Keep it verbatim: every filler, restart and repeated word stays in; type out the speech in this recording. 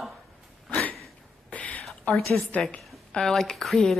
Artistic. I like creative.